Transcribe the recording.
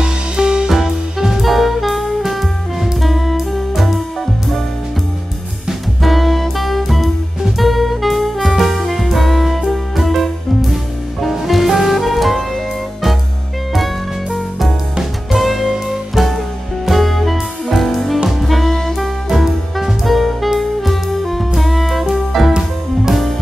(no speech)